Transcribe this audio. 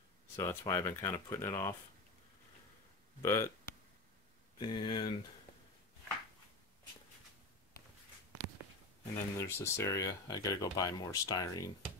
So that's why I've been kind of putting it off. But, and then there's this area. I gotta go buy more styrene.